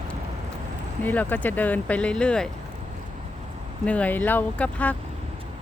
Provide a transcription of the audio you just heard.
นี่เราก็จะเดินไปเรื่อยๆ เหนื่อยเราก็พัก